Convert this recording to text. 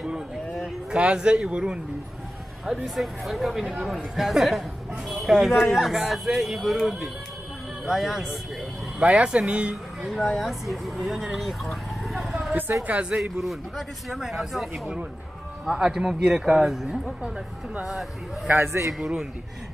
Burundi. Kaze i Burundi. How do you say welcome in Burundi? Kaze? Kaze. Kaze i Burundi. Bayansi. Bayase ni Ni bayansi iyo nyene nikora. You say kaze i Burundi. Kaze i Burundi. Ati mubwire kaze. Kaze i Burundi.